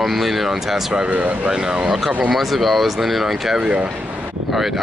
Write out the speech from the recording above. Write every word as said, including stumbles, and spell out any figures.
I'm leaning on TaskRabbit right now. A couple months ago, I was leaning on Caviar. All right.